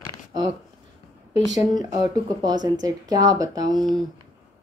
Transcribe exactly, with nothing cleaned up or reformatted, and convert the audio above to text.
Patient took a pause and said, क्या बताऊँ.